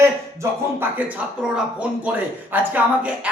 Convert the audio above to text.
যখন তাকে ছাত্ররা ফোন করে। আজকে আমাকে।